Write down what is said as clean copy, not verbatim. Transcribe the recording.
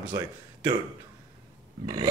He's like, dude.